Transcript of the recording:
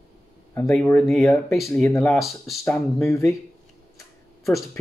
And they were in the basically in the last Stand movie. First